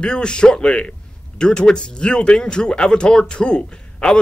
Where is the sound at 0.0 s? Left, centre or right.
Centre.